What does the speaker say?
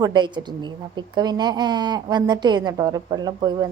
Food കഴിച്ചിട്ടുണ്ടായിരുന്നു. അപ്പോൾ ഇക്ക പിന്നെ വന്നിട്ടായിരുന്നു കേട്ടോ, റിപ്പണിൽ പോയി.